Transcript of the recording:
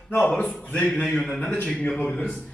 Ne yaparız? Kuzey güney yönlerinden de çekim yapabiliriz.